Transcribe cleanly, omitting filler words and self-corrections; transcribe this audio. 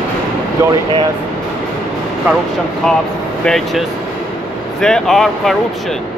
Dirty ass, corruption cops, bitches. They are corruption.